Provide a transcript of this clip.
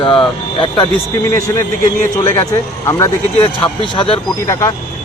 একটা ডিসক্রিমিনেশনের দিকে নিয়ে চলে গেছে। আমরা দেখেছি যে 26,000 কোটি টাকা।